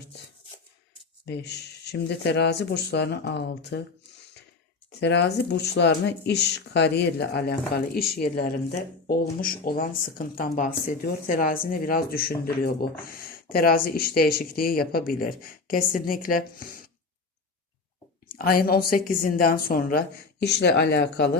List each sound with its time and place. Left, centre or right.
1.2 s speech: left
4.9 s speech: left
9.0 s speech: left
18.3 s speech: left